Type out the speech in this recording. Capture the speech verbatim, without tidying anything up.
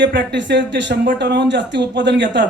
Practices जे शंभर टनाहून जास्ती उत्पादन घेतात.